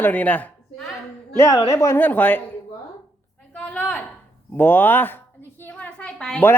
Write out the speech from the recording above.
แล้วนี่นะ แล้วเราได้บอลเฮือนข่อย ไปก่อนเลย บ่ อันนี้ขี่มอเตอร์ไซค์ไป บ่